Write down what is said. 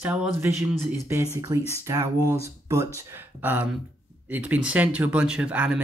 Star Wars Visions is basically Star Wars, but it's been sent to a bunch of anime.